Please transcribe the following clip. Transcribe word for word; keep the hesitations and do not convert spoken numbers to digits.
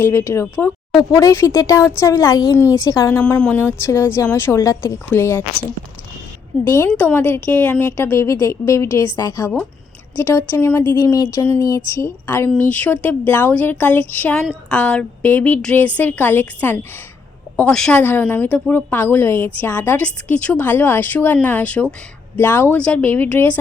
ভেলভেটের ওপর। ওপরের ফিতেটা হচ্ছে আমি লাগিয়ে নিয়েছি, কারণ আমার মনে হচ্ছিলো যে আমার শোল্ডার থেকে খুলে যাচ্ছে। দেন তোমাদেরকে আমি একটা baby baby dress দেখাবো, যেটা হচ্ছে আমি আমার দিদির মেয়ের জন্য নিয়েছি। আর মিশোতে ব্লাউজের কালেকশান আর বেবি ড্রেসের কালেকশান অসাধারণ, আমি তো পুরো পাগল হয়ে গেছি। আদার্স কিছু ভালো আসুক আর না আসুক, ব্লাউজ আর বেবি ড্রেস।